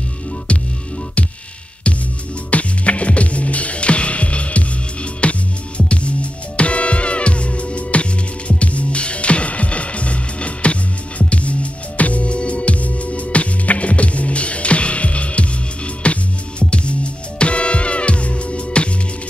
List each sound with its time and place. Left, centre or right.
0.5 s hum: left
2.5 s music: left